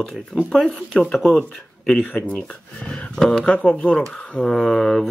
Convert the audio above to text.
Ну, по сути, вот такой вот переходник. Как в обзорах.